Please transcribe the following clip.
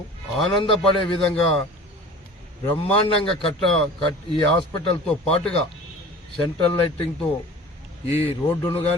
ఆనందపడే విధంగా బ్రహ్మాండంగా ఈ హాస్పిటల్తో పాటుగా సెంట్రల్ లైటింగ్తో ఈ రోడ్డును కానీ.